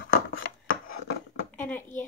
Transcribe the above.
And it,